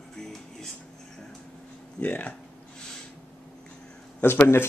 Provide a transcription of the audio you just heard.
Yeah. That's my nephew.